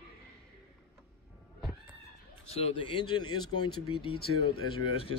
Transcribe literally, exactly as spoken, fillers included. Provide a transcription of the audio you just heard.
So the engine is going to be detailed, as you guys can